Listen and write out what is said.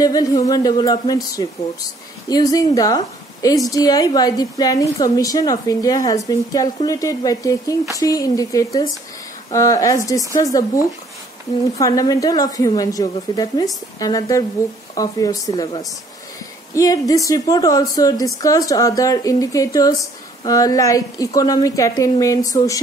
Level Human Development Reports. Using the HDI by the Planning Commission of India has been calculated by taking three indicators as discussed the book Fundamental of Human Geography, that means another book of your syllabus. Yet this report also discussed other indicators like economic attainment, social